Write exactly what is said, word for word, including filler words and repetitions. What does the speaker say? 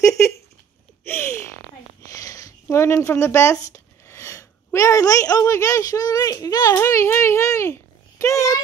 Learning from the best. We are late. Oh my gosh, we're late. We gotta hurry, hurry, hurry. Go.